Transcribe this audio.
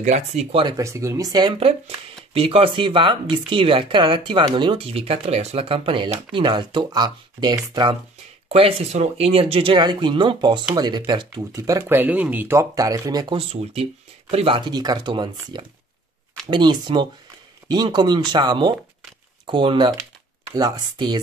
Grazie di cuore per seguirmi sempre. Vi ricordo, se vi va, di iscrivervi al canale attivando le notifiche attraverso la campanella in alto a destra. Queste sono energie generali, quindi non possono valere per tutti. Per quello vi invito a optare per i miei consulti privati di cartomanzia. Benissimo, incominciamo con la stesa.